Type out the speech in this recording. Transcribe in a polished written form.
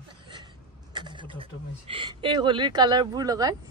এই হোলীৰ কালাৰবোৰ লগাই।